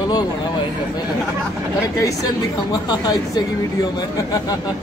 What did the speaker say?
लोग होना भाई इनका पहले। अरे कैसे दिखाऊंगा इससे की वीडियो में।